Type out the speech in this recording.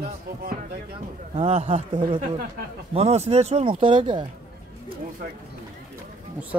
Ha, to'g'ri, to'g'ri. Mana nechi pul, Muxtor aka? 18.